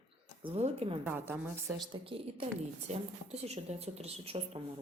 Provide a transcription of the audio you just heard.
З великими втратами все ж таки італійці у 1936